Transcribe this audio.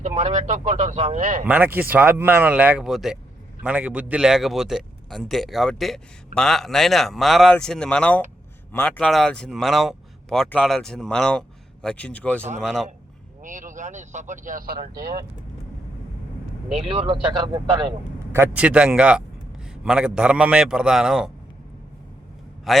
మనం ఎట్ట ఒప్పుకుంటాం స్వామి? మనకి స్వాభిమానం లేకపోతే, మనకి బుద్ధి లేకపోతే అంతే. కాబట్టి నైనా మారాల్సింది మనం, మాట్లాడాల్సింది మనం, పోట్లాడాల్సింది మనం, రక్షించుకోవాల్సింది మనం. మీరు కానీ సపోర్ట్ చేస్తారంటే నెల్లూరులో చక్కెర తింటా నేను. ఖచ్చితంగా మనకి ధర్మమే ప్రధానం.